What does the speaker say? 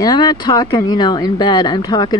And I'm not talking, you know, in bed. I'm talking